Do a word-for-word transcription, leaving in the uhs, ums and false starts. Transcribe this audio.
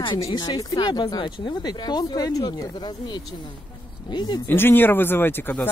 И шесть три обозначены. Вот эти тонкая линия. Размечено. Видите? Инженера вызывайте, когда.